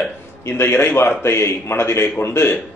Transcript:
இந்த இறை வார்த்தையை மனதிலே கொண்டு.